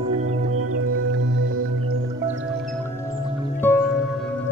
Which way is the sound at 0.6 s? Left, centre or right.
Right.